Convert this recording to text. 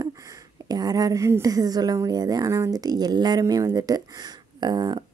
யார் யாருன்ட்டு சொல்ல முடியாது. ஆனால் வந்துட்டு எல்லாருமே வந்துட்டு.